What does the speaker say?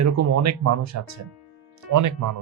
এরকম অনেক মানুষ আছেন, অনেক মানুষ।